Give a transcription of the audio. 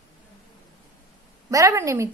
બરાબર ને મિત્રો?